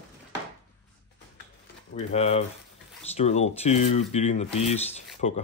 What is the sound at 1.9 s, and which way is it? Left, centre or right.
Speech, left.